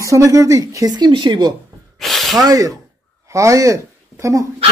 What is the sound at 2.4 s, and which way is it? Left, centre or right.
Speech, right.